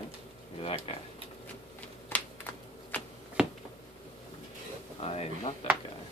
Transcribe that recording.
You're that guy. I am not that guy.